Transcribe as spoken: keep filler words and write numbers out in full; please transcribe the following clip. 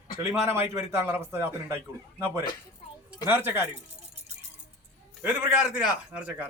തെളിമാനമായിട്ട് വരുത്താനുള്ള അവസ്ഥ ചാത്തൻ ഉണ്ടായിക്കോളൂ. എന്നാ പോരെ? നേർച്ചക്കാരി ഏത് പ്രകാരത്തിലാ നേർച്ചക്കാരൻ?